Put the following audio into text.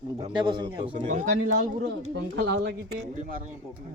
घुटण्यापासून घ्या. पंखानी लाल पुरं पंखा लावला की ते.